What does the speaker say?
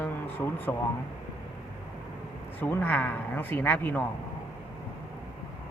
02 05 จั่งซี้นะพี่น้อง